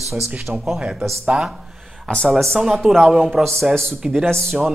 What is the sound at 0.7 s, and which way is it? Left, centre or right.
Speech, centre.